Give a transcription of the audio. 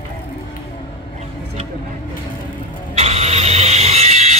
Es internet.